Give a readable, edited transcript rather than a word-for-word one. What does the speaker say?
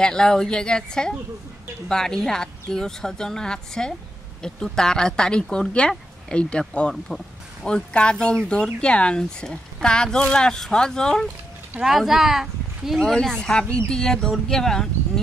বেলা হয়ে গেছে, বাড়ি আত্মীয় স্বজন আছে, একটু তাড়াতাড়ি করগে এইটা করব। ওই কাজল দর্গে আনছে, কাজল আর সজল রাজা ওই ছাবি দিয়ে দর্গে।